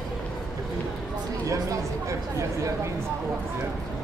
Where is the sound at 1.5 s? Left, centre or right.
Right.